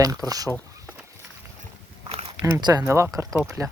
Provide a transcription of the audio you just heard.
День пройшов. Це гнила картопля.